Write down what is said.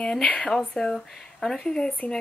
And also, I don't know if you guys seen my